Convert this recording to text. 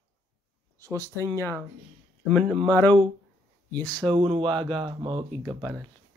ሶስተኛ የምንማረው የሰውን ዋጋ ማወቅ ይገባናል።